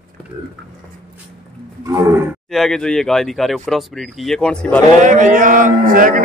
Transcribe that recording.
आगे जो ये गाय दिखा रहे हो क्रॉस ब्रीड की, ये कौन सी बात है? भैया सेकंड।